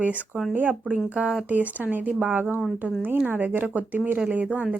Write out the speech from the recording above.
వేసుకోండి, అప్పుడు ఇంకా టేస్ట్ అనేది బాగా ఉంటుంది. నా దగ్గర కొత్తిమీర లేదు, అందుకే.